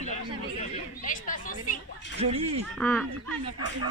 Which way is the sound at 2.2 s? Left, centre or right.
Centre.